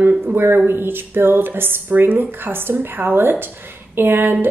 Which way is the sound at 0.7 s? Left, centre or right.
Right.